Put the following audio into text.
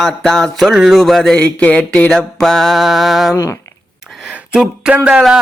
ஆத்தா சொல்லுவதை கேட்டிடப்பா. சுற்றந்தலா.